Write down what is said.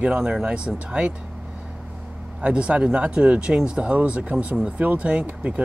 Get on there nice and tight. I decided not to change the hose that comes from the fuel tank because